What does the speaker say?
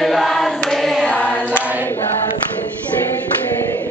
זה הלילה זה.